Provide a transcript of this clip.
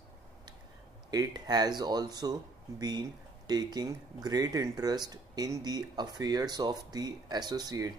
It has also been taking great interest in the affairs of the associates.